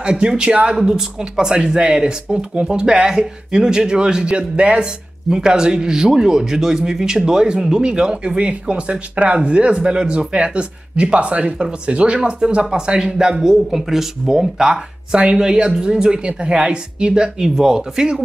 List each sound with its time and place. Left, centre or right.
0.0 s speech: centre